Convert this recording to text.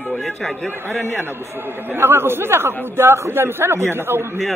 Mbonye cyagiye hariya ntiyanagusuhuje. Ntabwo yagusubiza, akakuryamisha hano.